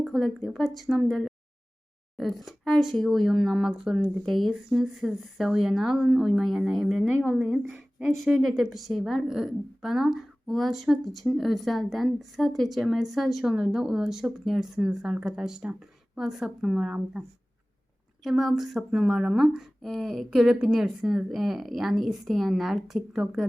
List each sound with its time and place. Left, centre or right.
0.0 s a woman's voice: centre